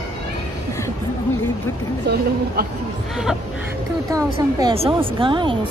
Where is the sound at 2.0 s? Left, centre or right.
Right.